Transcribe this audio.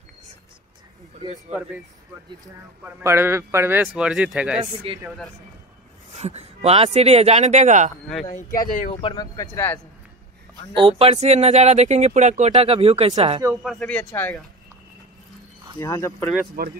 प्रवेश वर्जित है ऊपर में। प्रवेश वर्जित है गाइस। गेट है उधर से। वहाँ सीढ़ी है, जाने देगा नहीं। क्या जाइएगा, ऊपर में कचरा है। ऊपर से नजारा देखेंगे पूरा कोटा का व्यू कैसा है। ऊपर से भी अच्छा आएगा। यहाँ जब प्रवेश वर्जित।